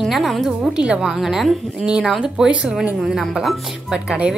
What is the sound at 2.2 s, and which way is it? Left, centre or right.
A woman's voice, right.